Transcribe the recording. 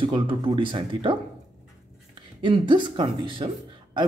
Equal to 2d sine theta. In this condition, I